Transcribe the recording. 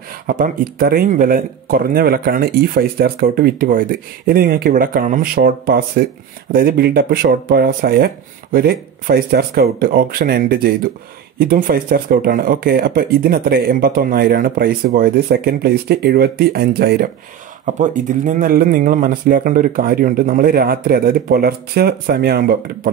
അപ്പം ഇത്രയും വില കുറഞ്ഞ വിലക്കാണ് ഈ 5 സ്റ്റാർ സ്കൗട്ട് വിറ്റ് പോയത്. ഇനി നിങ്ങൾക്ക് ഇവിടെ കാണാം ഷോർട്ട് പാസ്, അതായത് ബിൽഡപ്പ് ഷോർട്ട് പാസ്സായ ഒരു 5 star scout option end ചെയ്തു. ഇതും 5 സ്റ്റാർ സ്കൗട്ടാണ്. ഓക്കെ, അപ്പോൾ ഇതിനെത്ര 81,000 പ്രൈസ് പോയത്. Second placed 75,000. അപ്പോൾ ഇതിൽ നിന്നെല്ലാം നിങ്ങൾ മനസ്സിലാക്കേണ്ട ഒരു കാര്യമുണ്ട്. നമ്മൾ രാത്രി, അതായത് പുലർച്ചെ സമയമാകുമ്പോൾ,